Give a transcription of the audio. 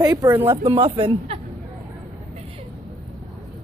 Paper and left the muffin.